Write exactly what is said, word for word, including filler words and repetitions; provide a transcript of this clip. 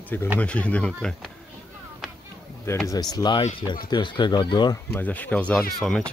There is a slide, aqui tem um escorregador, mas acho que é usado somente.